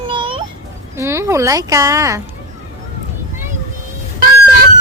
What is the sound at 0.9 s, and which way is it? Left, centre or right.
Speech, centre.